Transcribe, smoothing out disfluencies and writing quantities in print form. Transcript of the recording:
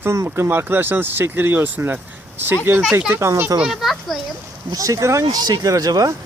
Bakın arkadaşlarınız çiçekleri görsünler. Çiçekleri tek tek anlatalım. Çiçeklere bakmayın. Bu çiçekler hangi çiçekler acaba?